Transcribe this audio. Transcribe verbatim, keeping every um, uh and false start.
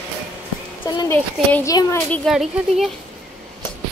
चलें देखते हैं। ये हमारी गाड़ी खड़ी है।